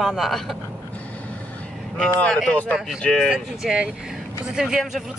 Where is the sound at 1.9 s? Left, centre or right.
Centre.